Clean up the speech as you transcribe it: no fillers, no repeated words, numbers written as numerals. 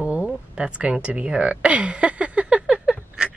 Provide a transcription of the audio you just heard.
That's going to be her.